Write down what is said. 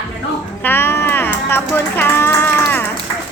ค่ะ ขอบคุณค่ะ